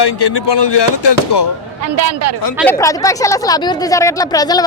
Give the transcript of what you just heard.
ఇంకెన్ని పనులు చేయాలో తెలుసుకో. అంతే అంటారు. అంటే ప్రతిపక్షాలు అసలు అభివృద్ధి జరగట్లే, ప్రజలు.